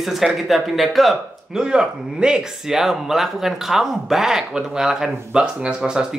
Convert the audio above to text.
Sekarang kita pindah ke New York Knicks yang melakukan comeback untuk mengalahkan Bucks dengan skor.